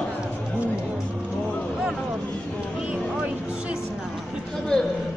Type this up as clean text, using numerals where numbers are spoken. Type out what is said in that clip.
Honor i ojczyzna.